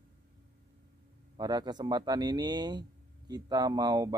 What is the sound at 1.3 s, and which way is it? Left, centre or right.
Speech, centre.